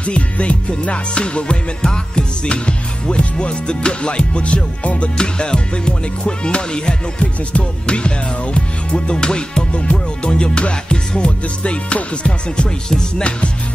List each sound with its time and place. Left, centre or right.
0.0 s music: left
1.8 s music: left
2.4 s music: left
5.1 s music: left
9.7 s music: left